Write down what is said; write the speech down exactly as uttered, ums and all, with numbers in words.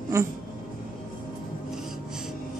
Mm.